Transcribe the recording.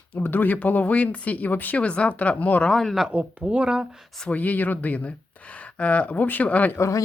другій половинці, і взагалі ви завтра моральна опора своєї родини. В общем,